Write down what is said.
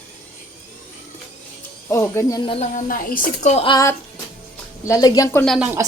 Oh, ganyan na lang ang naisip ko at lalagyan ko na ng